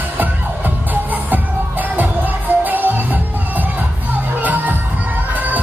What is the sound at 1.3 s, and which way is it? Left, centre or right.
Music, right.